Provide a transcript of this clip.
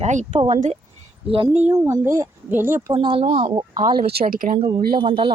இப்போ வந்து என்னையும் வந்து வெளியே போனாலும் ஆள் வச்சு அடிக்கிறாங்க, உள்ளே வந்தாலும்.